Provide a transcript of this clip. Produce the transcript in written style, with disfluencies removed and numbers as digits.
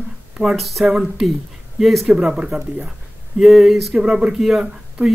1.7 T, ये इसके बराबर कर दिया, ये इसके बराबर किया। तो।